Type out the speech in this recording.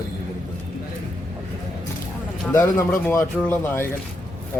എന്തായാലും നമ്മുടെ മൂവാറ്റുപുഴയുള്ള നായകൻ.